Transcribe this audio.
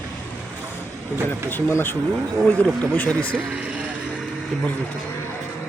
এই জায়গাতে সীমানা শুরু, ওই যে লোকটা বসে রয়েছে এ পর্যন্ত।